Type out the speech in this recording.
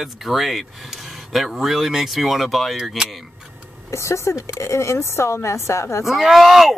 That's great. That really makes me want to buy your game. It's just an install mess up, that's all. No!